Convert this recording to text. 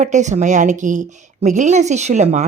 పట్టే సమయానికి మిగిలిన శిష్యుల.